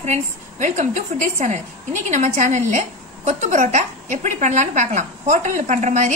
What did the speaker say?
Friends, welcome to Foodies channel. இன்னைக்கு நம்ம சேனல்ல கொத்து பரோட்டா எப்படி பண்ணலாம்னு பார்க்கலாம். ஹோட்டல்ல பண்ற மாதிரி.